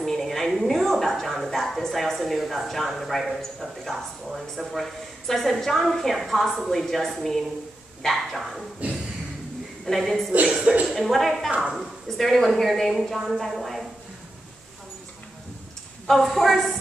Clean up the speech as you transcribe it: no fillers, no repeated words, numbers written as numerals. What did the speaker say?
Meaning. And I knew about John the Baptist. I also knew about John, the writer of the Gospel, and so forth. So I said, John can't possibly just mean that John. And I did some research. And what I found, is there anyone here named John, by the way? Oh, of course.